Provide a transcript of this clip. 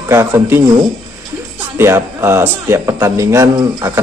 Continue setiap pertandingan akan.